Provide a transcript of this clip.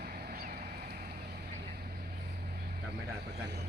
จำไม่ได้ประกัน